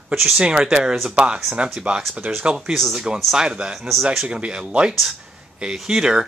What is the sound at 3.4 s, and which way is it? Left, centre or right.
Speech, centre.